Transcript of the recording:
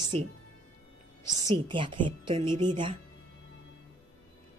Sí, sí te acepto en mi vida.